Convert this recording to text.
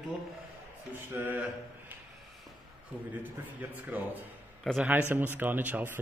Sonst komme ich nicht über 40 Grad. Also heisst, er muss gar nicht arbeiten.